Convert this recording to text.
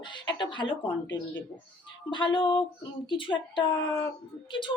একটা ভালো কন্টেন্ট দেবো, ভালো কিছু একটা কিছু।